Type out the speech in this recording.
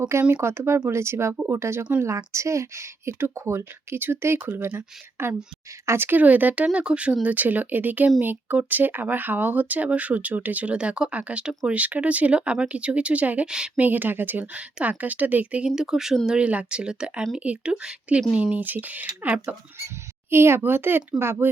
ওকে আমি কতবার বলেছি, বাবু ওটা যখন লাগছে একটু খোল, কিছুতেই খুলবে না। আর আজকের ওয়েদারটা না খুব সুন্দর ছিল, এদিকে মেঘ করছে, আবার হাওয়া হচ্ছে, আবার সূর্য উঠেছিল। দেখো আকাশটা পরিষ্কারও ছিল, আবার কিছু কিছু জায়গায় মেঘে ঢাকা ছিল। তো আকাশটা দেখতে কিন্তু খুব সুন্দরই লাগছিল। তো আমি একটু ক্লিপ নিয়ে নিয়েছি। আর এই আবহাওয়াতে বাবু।